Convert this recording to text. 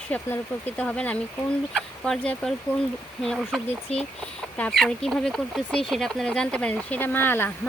আপনারা উপকৃত হবেন। আমি কোন পর্যায়ে পর কোন ওষুধ দিচ্ছি, তারপরে কিভাবে করতেছি সেটা আপনারা জানতে পারেন। সেটা মালা।